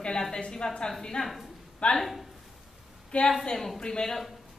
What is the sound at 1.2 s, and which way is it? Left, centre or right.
A woman's voice, centre.